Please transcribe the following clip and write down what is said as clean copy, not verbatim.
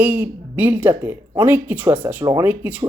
এই বিলটাতে অনেক কিছু আছে, আসলে অনেক কিছু।